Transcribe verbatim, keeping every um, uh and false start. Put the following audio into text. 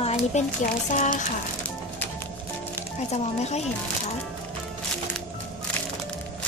อันนี้เป็นเกี๊ยวซ่าค่ะ อาจจะมองไม่ค่อยเห็นนะคะ